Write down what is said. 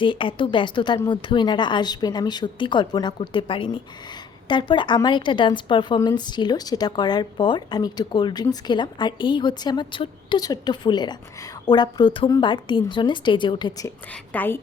যে এত ব্যস্ততার মধ্যেও এনারা আসবেন আমি সত্যি কল্পনা করতে পারিনি। তারপর আমার একটা ডান্স পারফরমেন্স ছিল, সেটা করার পর আমি একটু কোল্ড ড্রিঙ্কস খেলাম। আর এই হচ্ছে আমার ছোট্ট ছোট্ট ফুলেরা, ওরা প্রথমবার তিনজনে স্টেজে উঠেছে, তাই।